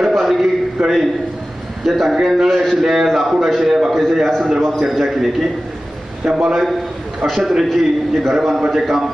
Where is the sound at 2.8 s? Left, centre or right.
Centre.